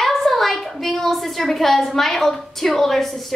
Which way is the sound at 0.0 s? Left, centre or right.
Centre.